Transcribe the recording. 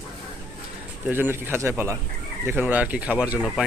তো এই জন্য আর কি খাঁচায় পালা, যেখানে ওরা আর কি খাবার জন্য পানি।